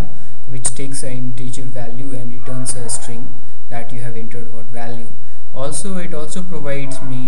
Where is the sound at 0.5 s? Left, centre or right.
Centre.